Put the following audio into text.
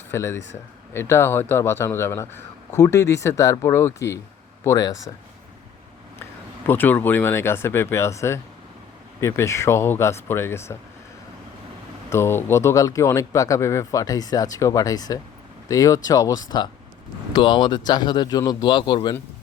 ফেলে দিছে, এটা হয়তো আর বাঁচানো যাবে না। খুঁটি দিছে, তারপরেও কি পড়ে আছে। প্রচুর পরিমাণে গাছে পেঁপে আছে, পেঁপে সহ গাছ পড়ে গেছে। তো গতকালকে অনেক পাকা পেঁপে পাঠাইছে, আজকেও পাঠাইছে। তো এই হচ্ছে অবস্থা। তো আমাদের চাষাদের জন্য দোয়া করবেন।